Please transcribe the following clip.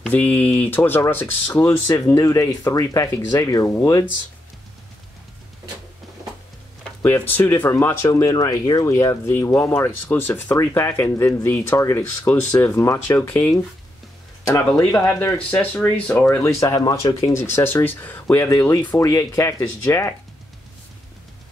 The Toys R Us exclusive New Day 3-pack Xavier Woods. We have two different Macho Men right here. We have the Walmart exclusive 3-pack and then the Target exclusive Macho King. And I believe I have their accessories, or at least I have Macho King's accessories. We have the Elite 48 Cactus Jack.